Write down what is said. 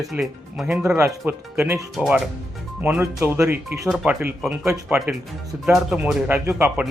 Desale, Mahendra Rajput, Ganesh Pawar, Manoj Chaudhari, Kishore Patil, Pankaj Patil, Siddharth More, Raju Kapadnis.